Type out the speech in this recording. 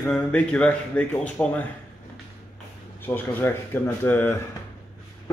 Een weekje weg, een weekje ontspannen. Zoals ik al zeg, ik heb net.